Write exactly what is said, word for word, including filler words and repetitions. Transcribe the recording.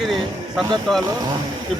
సభ్యత్వాలు.